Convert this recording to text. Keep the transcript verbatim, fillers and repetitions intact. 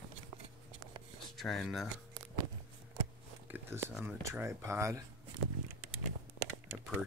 Just trying to get this on the tripod. I purchased.